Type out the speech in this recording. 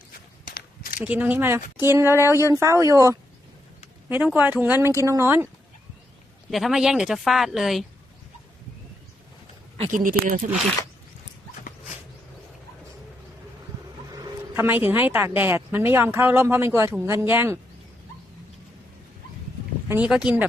มากินตรงนี้มาเร็วกินเร็วๆยืนเฝ้าอยู่ ไม่ต้องกลัวถุงเงินมันกินตรงโน้น เดี๋ยวถ้ามาแย่งเดี๋ยวจะฟาดเลย อ่ะกินดีๆเลยมากิน ทำไมถึงให้ตากแดด มันไม่ยอมเข้าร่มเพราะมันกลัวถุงเงินแย่ง อันนี้ก็กินแบบ